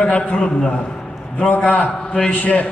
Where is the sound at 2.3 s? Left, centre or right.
Left.